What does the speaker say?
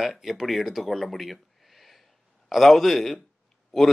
எப்படி எடுத்துக்கொள்ள முடியும்? அதாவது ஒரு